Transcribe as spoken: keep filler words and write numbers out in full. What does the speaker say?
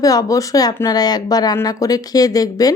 অবশ্যই আপনারা একবার রান্না করে খেয়ে দেখবেন।